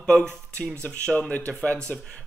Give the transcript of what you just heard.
Both teams have shown their defensive